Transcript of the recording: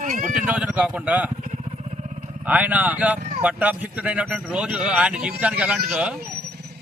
పుట్టినరోజున కాకుండా ఆయన పట్టాభిషిక్తుడైనటువంటి రోజు ఆయన జీవితానికి ఎలాంటిదో.